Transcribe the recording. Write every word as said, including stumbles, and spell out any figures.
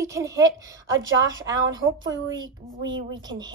We can hit a Josh Allen. Hopefully we, we, we can hit.